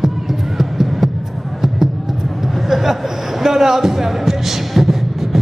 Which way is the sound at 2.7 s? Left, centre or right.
Centre.